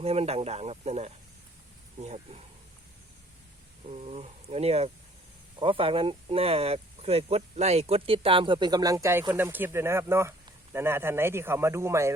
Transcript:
ให้มันด่างๆครับนั่นน่ะ นี่ครับ แล้วนี่ก็ ขอฝากนั้นน่าช่วยกดไลค์กดติดตามเพื่อเป็นกำลังใจคนทำคลิปด้วยนะครับเนาะนาๆท่านไหนที่เขามาดูใหม่